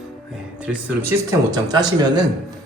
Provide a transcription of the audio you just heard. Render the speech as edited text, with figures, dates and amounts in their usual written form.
네, 드레스룸 시스템 옷장 짜시면은.